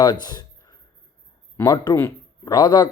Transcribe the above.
மற்றும் ராதா.